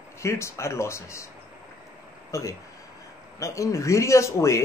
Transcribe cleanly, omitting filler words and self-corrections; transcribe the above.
Heats are losses. Okay. Now in various way